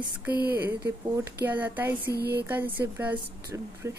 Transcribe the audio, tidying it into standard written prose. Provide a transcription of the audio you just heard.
इसकी रिपोर्ट किया जाता है CEA का, जैसे ब्रेस्ट।